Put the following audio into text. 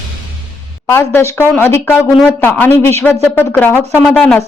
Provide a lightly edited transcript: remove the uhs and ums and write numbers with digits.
5 दशकाहून अधिक काळ गुणवत्ता आणि विश्वास जपत ग्राहक समाधानास.